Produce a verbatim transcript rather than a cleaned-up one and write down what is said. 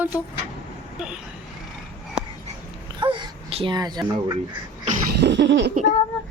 તો ક્યાં જા? નવરી.